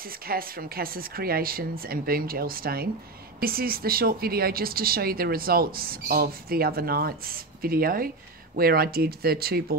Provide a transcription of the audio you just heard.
This is Cass from Cass's Creations and Boom Gel Stain. This is the short video just to show you the results of the other night's video where I did the two